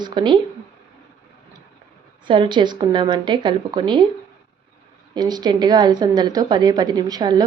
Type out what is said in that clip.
చేసుకొని సర్వ్ చేసుకున్నామంటే కలుపుకొని ఇన్స్టెంట్గా అలసందలతో 10 నిమిషాల్లో.